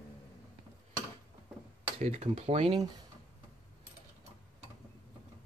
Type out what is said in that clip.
Ted complaining.